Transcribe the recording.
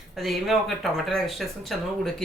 అది ఏమీ ఒక టొమాటో ఎక్స్ట్రా వేసుకుని చంద్రబాబు ఉడికి.